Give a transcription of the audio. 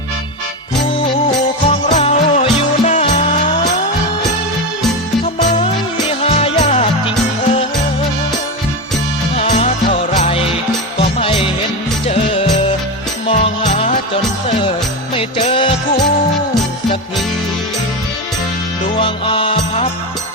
คู่ของเราอยู่ไหน ทำไม หายากจริงเอ่ย หาเท่าไร ก็ไม่เห็นเจอ มองหาจนเจอไม่เจอคู่ สักที ดวงอาภัพ